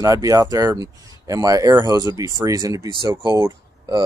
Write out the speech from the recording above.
I'd be out there and my air hose would be freezing. It'd be so cold.